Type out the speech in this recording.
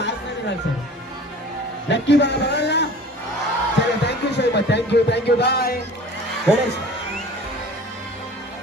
नक्की बघा, बघाल ना? चलो, thank you so much, thank you, thank you, bye. Ganesh.